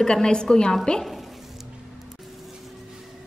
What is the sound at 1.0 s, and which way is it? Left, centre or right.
Sizzle, centre.